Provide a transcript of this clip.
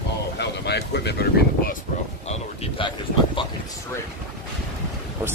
Oh, hell no. My equipment better be in the bus, bro. I don't know where Deepak is. My fucking string.